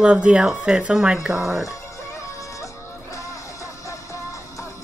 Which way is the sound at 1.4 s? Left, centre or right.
Right.